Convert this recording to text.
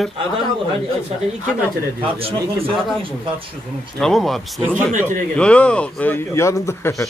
Adam bu hani zaten 2 metre diyoruz yani. 2 Tartışma konusu metre. yaptığı için tartışıyoruz onun için. Tamam abi, sorun yok. 2 metre geliyor. Yo, yanında.